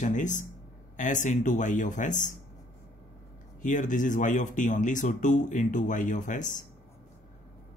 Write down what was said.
Is s into y of s. Here this is y of t only, so 2 into y of s.